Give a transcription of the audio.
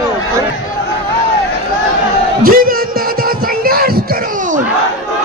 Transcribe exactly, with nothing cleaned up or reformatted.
जीवन दादा संघर्ष करो।